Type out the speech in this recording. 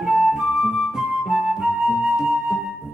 (no speech)